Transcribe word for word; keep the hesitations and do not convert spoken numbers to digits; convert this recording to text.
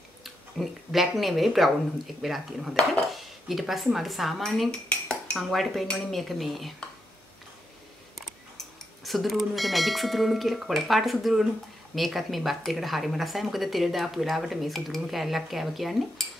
Black නෙවෙයි brown වෙලා තියෙන හොඳට. ඊට පස්සේ මගේ සාමාන්‍යයෙන් මං ඔයාලට පෙන්වන්නේ මේක මේ සුදු ලුණු එක මැජික් සුදු ලුණු කියලා කොළ පාට සුදු ලුණු. මේකත් මේ බත් එකට හරිම රසයි. මොකද තෙල් දාපු වෙලාවට මේ සුදු ලුණු කෑල්ලක් කෑව කියන්නේ.